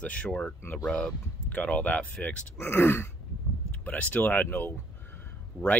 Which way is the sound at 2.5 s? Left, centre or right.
Left.